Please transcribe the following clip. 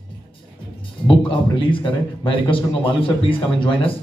Book आप release करें। मैं रिक्वेस्ट करूंगा Malu sir, please come and join us.